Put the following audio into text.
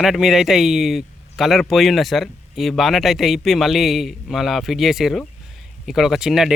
Bonnet మీద అయితే ఈ కలర్ పోయి ఉన్నది సార్. ఈ బానట్ అయితే ఇప్పి మళ్ళీ ఫిట్ చేసారు. ఇక్కడ ఒక చిన్న.